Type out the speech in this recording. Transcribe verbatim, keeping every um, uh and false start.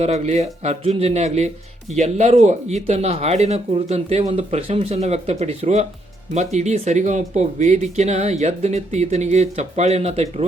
ಆಗಲಿ, ಅರ್ಜುನ್ ಜನ್ಯ ಆಗಲಿ, ಎಲ್ಲರೂ ಈತನ ಹಾಡಿನ ಕುರಿತಂತೆ ಒಂದು ಪ್ರಶಂಸೆಯನ್ನು ವ್ಯಕ್ತಪಡಿಸಿರು. ಮತ್ತು ಇಡೀ ಸರಿಗಮಪ ವೇದಿಕೆನ ಎದ್ದು ನಿಂತು ಈತನಿಗೆ ಚಪ್ಪಾಳೆಯನ್ನು ತಟ್ಟರು.